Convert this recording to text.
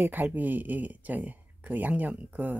갈비 그 양념 그.